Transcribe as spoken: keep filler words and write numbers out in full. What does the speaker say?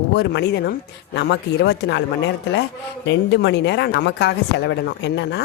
ஒவ்வொரு மனிதனும் நமக்கு இருபத்தி நாலு மணி நேரத்தில் ரெண்டு மணி நேரம் நமக்காக செலவிடணும். என்னென்னா.